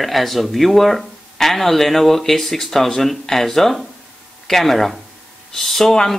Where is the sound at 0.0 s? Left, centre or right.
Centre.